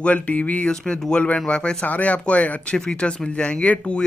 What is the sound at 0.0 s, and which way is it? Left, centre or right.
Speech, left.